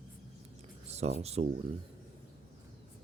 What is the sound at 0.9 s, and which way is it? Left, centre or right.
Speech, right.